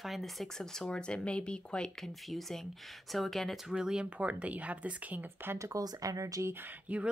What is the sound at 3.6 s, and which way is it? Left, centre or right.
Speech, centre.